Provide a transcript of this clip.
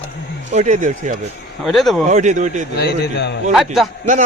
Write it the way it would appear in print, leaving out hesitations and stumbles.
ওইটাই দে, হবে। ওইটাই দেবো। ওইটাই দে, ওইটাই দে। ওইটাই দে আমার। ওইটাই। না না।